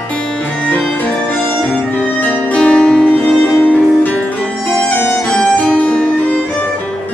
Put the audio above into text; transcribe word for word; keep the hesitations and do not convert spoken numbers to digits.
(no speech)